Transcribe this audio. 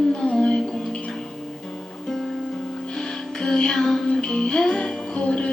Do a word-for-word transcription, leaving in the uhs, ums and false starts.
너의 공기, 그 향기에 코를.